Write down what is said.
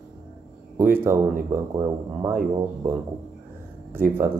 O Itaú Unibanco é o maior banco privado.